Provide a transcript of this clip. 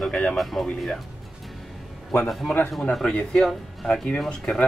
Que haya más movilidad. Cuando hacemos la segunda proyección, aquí vemos que